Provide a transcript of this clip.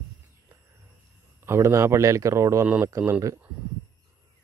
അവിടുന്ന് ആ പള്ളിയിലേക്ക് റോഡ് വന്ന് നിൽക്കുന്നുണ്ട്.